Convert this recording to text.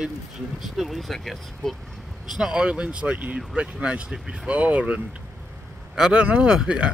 And it still is, I guess, but it's not Oilings like you recognised it before, and I don't know.